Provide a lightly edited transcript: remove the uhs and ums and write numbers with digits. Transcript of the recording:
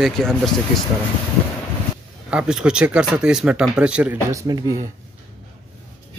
कि अंदर से किस तरह। आप इसको चेक कर सकते हैं, इसमें टेम्परेचर एडजस्टमेंट भी है।